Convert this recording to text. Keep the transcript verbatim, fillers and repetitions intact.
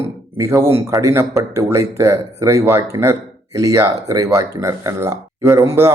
மிகவும் கடினப்பட்டு உழைத்த இறைவாக்கினர் எலியா இறைவாக்கினர் எனலாம். இவர் ஒன்பதாம்.